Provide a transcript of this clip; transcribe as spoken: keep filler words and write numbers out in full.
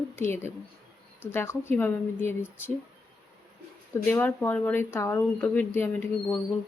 দিয়ে দেবো। তো দেখো কীভাবে আমি দিয়ে দিচ্ছি। তো দেওয়ার পর এবার এই তাওয়ার উল্টো পিঠ দিয়ে আমি এটাকে গোল গোল।